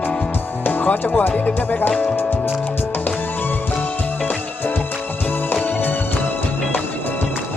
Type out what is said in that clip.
ขอจังหวะนิดนึงได้ไหมครับ